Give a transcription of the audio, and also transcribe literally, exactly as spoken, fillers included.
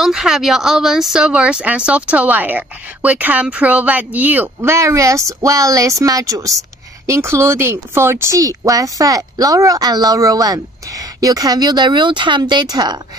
Don't have your own servers and software, we can provide you various wireless modules, including four G, Wi-Fi, LoRa and LoRaWAN. You can view the real-time data.